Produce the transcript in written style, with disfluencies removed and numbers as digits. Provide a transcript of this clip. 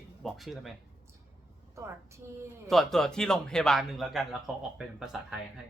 บอกชื่อได้ไหม ตรวจที่ ตรวจที่โรงพยาบาลหนึ่งแล้วกัน แล้วเขาออกเป็นภาษาไทยให้